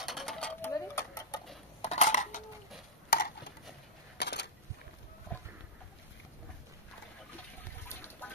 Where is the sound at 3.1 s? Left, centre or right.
Left.